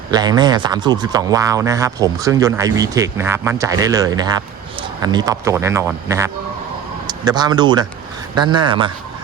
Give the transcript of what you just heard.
แรงแน่ 3 สูบ 12 วาล์วนะครับผมเครื่องยนต์ iVTEC นะครับ มั่นใจได้เลยนะครับ อันนี้ตอบโจทย์แน่นอนนะครับ เดี๋ยวพามาดูนะ ด้านหน้ามา